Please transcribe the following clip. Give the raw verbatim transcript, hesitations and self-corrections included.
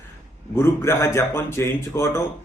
గురుగ్రహ జపం చేయించుకోవటం.